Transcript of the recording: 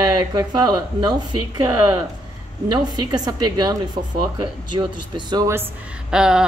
Como é que fala? Não fica se apegando em fofoca de outras pessoas.